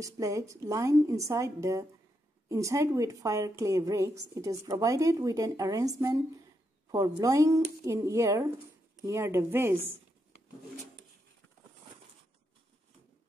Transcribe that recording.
Plates lined inside with fire clay bricks. It is provided with an arrangement for blowing in air near the base.